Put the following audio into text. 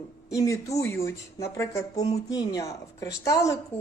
Імітують, наприклад, помутніння в кришталику.